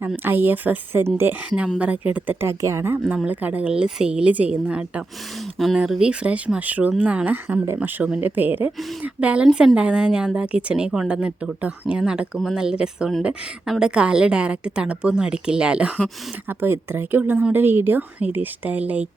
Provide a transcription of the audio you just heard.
IFSന്റെ നമ്പറൊക്കെ എടുത്തിട്ടൊക്കെയാണ് നമ്മൾ കടകളിൽ സെയിൽ ചെയ്യുന്നത് കേട്ടോ. നിർവി ഫ്രഷ് മഷ്റൂം എന്നാണ് നമ്മുടെ മഷ്റൂമിന്റെ പേര്. ബാലൻസ് ഉണ്ടായിരുന്നത് ഞാൻ എന്താ കിച്ചണിൽ കൊണ്ടുവന്നിട്ടു കേട്ടോ. ഇങ്ങനെ നടക്കുമ്പോൾ നല്ല രസമുണ്ട്. നമ്മുടെ കാലിൽ ഡയറക്റ്റ് തണുപ്പൊന്നും അടിക്കില്ലല്ലോ. അപ്പോൾ ഇത്രയൊക്കെയുള്ളൂ നമ്മുടെ വീഡിയോ. വീഡിയോ ഇഷ്ടമായി ലൈക്ക്.